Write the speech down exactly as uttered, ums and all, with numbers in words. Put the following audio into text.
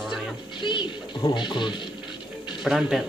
Ryan. Oh, okay. But I'm